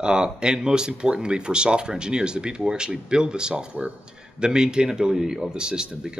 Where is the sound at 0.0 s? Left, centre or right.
Right.